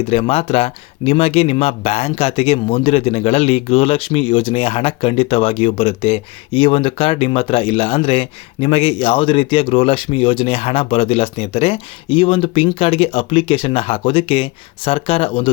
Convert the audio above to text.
ಇದ್ರೆ ಮಾತ್ರ ನಿಮಗೆ ನಿಮ್ಮ ಬ್ಯಾಂಕ್ ಖಾತೆಗೆ ಮುಂದಿನ ದಿನಗಳಲ್ಲಿ ಗೃಹಲಕ್ಷ್ಮಿ ಯೋಜನೆಯ ಹಣ ಖಂಡಿತವಾಗಿಯೂ ಬರುತ್ತೆ. ಈ ಒಂದು ಕಾರ್ಡ್ ನಿಮ್ಮ ಹತ್ರ ಇಲ್ಲ ಅಂದರೆ ನಿಮಗೆ ಯಾವುದೇ ರೀತಿಯ ಗೃಹಲಕ್ಷ್ಮಿ ಯೋಜನೆಯ ಹಣ ಬರೋದಿಲ್ಲ ಸ್ನೇಹಿತರೆ. ಈ ಒಂದು ಪಿಂಕ್ ಕಾರ್ಡ್ಗೆ ಅಪ್ಲಿಕೇಶನ್ನ ಹಾಕೋದಕ್ಕೆ ಸರ್ಕಾರ ಒಂದು